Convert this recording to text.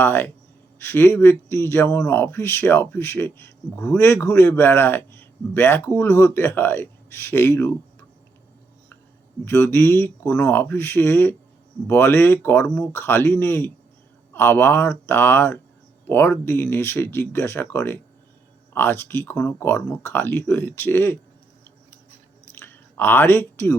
সে ব্যক্তি যেমন অফিসে অফিসে ঘুরে ঘুরে বেড়ায়, ব্যাকুল হতে হয় সেই রূপ। যদি কোনো অফিসে বলে কর্ম খালি নেই, আবার তার পরদিন এসে জিজ্ঞাসা করে আজ কি কোনো কর্ম খালি হয়েছে? আর একটি।